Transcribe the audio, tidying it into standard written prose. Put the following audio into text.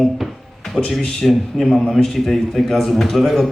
Oczywiście nie mam na myśli tej gazu butlowego.